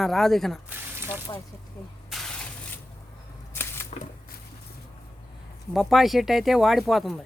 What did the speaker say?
రాదు ఇకన. బొప్పాయి చెట్టుకి. బొప్పాయి చెట్టు అయితే వాడిపోతుంది.